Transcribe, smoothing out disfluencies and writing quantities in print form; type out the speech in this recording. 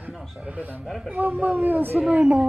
No, sarebbe da andare perché Mamma mia, sono enorme.